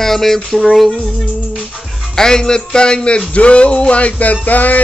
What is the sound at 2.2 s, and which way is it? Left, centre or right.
Music, centre.